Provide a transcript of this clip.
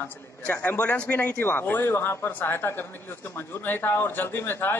अच्छा, एम्बुलेंस भी नहीं थी वहाँ पे? कोई वहाँ पर सहायता करने के लिए उसके मंजूर नहीं था और जल्दी में था।